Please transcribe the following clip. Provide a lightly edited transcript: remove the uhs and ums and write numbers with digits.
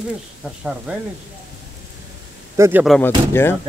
Σαρδέλης. Τέτοια πραγματάκια, ε.